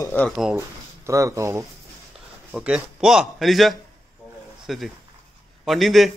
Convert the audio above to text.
ഇറക്കണുള്ളൂ, ഇത്ര ഇറക്കണുള്ളൂ. ഓക്കെ പോവാ അനീഷ, സെറ്റ്. വണ്ടി എന്തേ?